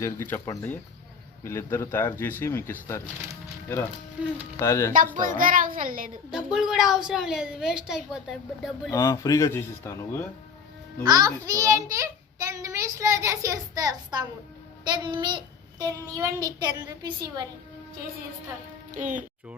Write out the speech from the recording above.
జరిగి చెప్పండి, వీళ్ళిద్దరు తయారు చేసి మీకు ఇస్తారు. ఏరా, తయారు చేసి ఇస్తావా? డబ్బులు కూడా అవసరం లేదు. డబ్బులు కూడా అవసరం లేదు, వేస్ట్ అయిపోతాయి డబ్బులు. ఫ్రీగా చేసి ఇస్తావు నువ్వు? నువ్వేం ఆ ఫ్రీ తీస్తావా? అంటే 10 మినిట్స్ లో చేసి ఇస్తాము. 10 ఇవ్వండి, 10 రూపీస్ ఇవ్వండి, చేసి ఇస్తాం. చూడండి.